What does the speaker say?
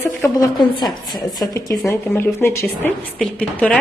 Це така була концепція. Це такий, знаєте, мальовничий стиль, стиль.